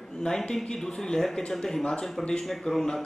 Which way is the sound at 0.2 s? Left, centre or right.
Centre.